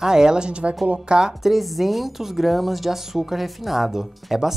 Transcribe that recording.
A ela a gente vai colocar 300 gramas de açúcar refinado. É bastante.